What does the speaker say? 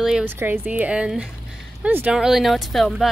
It was crazy, and I just don't really know what to film, but.